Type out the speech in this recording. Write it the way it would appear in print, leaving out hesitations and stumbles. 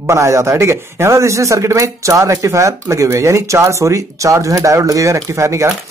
बनाया जाता है, ठीक है। यहाँ पर इस सर्किट में 4 रेक्टिफायर लगे हुए हैं, यानी चार जो है डायोड लगे हुए हैं, रेक्टिफायर नहीं कह रहा।